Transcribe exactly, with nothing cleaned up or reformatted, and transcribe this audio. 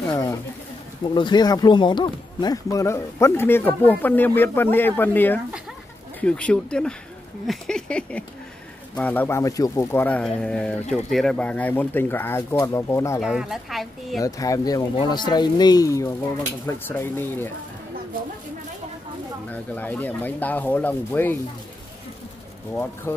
អឺមុខដូចគ្នាថាភ្លោះហ្មងទៅណាមើលទៅប៉ិនគ្នាកពស់ប៉ិននាមៀតប៉ិននេះអីប៉ិននេះ cute cute ទៀតណាបាទឥឡូវបានមកជួបពួកគាត់ហើយជួបទៀតហើយបាទថ្ងៃមុនទិញកៅអៅគាត់បងប្អូនណាឥឡូវ ឥឡូវថែមទៀត ឥឡូវថែមទៀតបងប្អូនស្រីនីបងប្អូនកុំភ្លេចស្រីនីនេះនៅកន្លែងនេះមិញដើររឡើងវិញរត់ឃើញ។